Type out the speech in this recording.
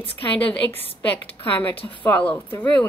It's kind of expect karma to follow through.